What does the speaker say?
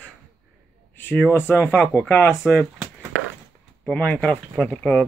Și o să-mi fac o casă pe Minecraft, pentru că